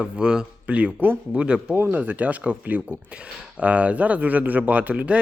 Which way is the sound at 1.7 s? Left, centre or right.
Right.